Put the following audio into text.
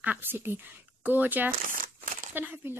Absolutely gorgeous. Then I've been